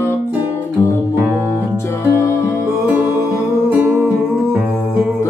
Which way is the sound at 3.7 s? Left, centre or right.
Right.